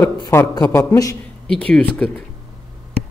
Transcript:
Fark kapatmış? 240.